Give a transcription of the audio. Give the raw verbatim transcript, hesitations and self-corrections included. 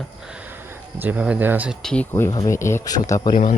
যেভাবে দেওয়া আছে ঠিক ওইভাবে এক সুতা পরিমাণ।